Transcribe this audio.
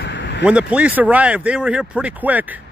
When the police arrived, they were here pretty quick.